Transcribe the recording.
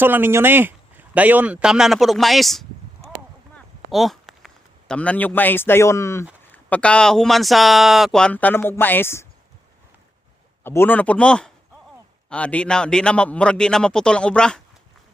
Lang ninyo na eh. Dayon tamnan na pud og mais. Oh, ugma. Oh. Tamnan niyo og mais dayon pagka human sa kwan tanom og mais. Abuno na pud mo. Oo. Ah, murag di na maputol ang obra.